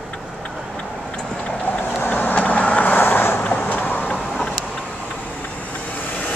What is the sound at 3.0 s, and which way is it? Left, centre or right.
Boat, left.